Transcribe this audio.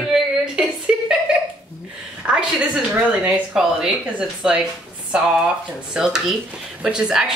Actually, this is really nice quality because it's like soft and silky, which is actually